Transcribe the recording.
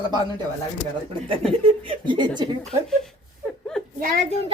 बांधून ठेवा लागेल घरात कुठेतरी. याची. याला देऊन.